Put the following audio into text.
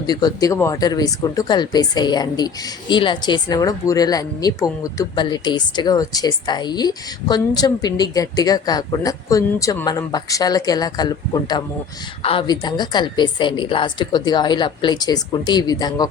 కొద్ది కొద్దిగా వాటర్ వేసుకుంటూ కలిపేసేయండి. ఇలా చేసినా కూడా బూరెలు అన్నీ పొంగుతూ భలే టేస్ట్గా వచ్చేస్తాయి. కొంచెం పిండి గట్టిగా కాకుండా కొంచెం మనం భక్షాలకు ఎలా కలుపుకుంటామో ఆ విధంగా కలిపేసేయండి. లాస్ట్ కొద్దిగా ఆయిల్ అప్లై చేసుకుంటే ఈ విధంగా.